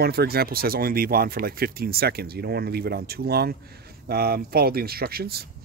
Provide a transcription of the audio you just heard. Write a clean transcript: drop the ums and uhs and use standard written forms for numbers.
One, for example, says only leave on for like 15 seconds. You don't want to leave it on too long. Follow the instructions.